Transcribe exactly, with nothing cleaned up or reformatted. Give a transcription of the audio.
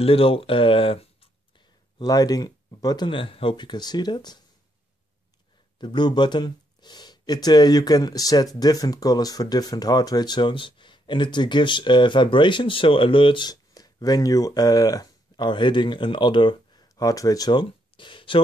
Little uh, lighting button, I hope you can see that. The blue button. It uh, you can set different colors for different heart rate zones, and it uh, gives uh, vibrations, so alerts when you uh, are hitting another heart rate zone. So.